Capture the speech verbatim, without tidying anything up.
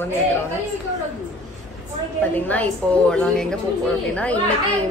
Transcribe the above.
கேட்குறாங்க. பார்த்தீங்கன்னா இப்போது நாங்கள் எங்கே போக போகிறோம் அப்படின்னா, இன்னைக்கு.